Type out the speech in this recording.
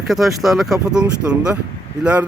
Taşlarla kapatılmış durumda. İleride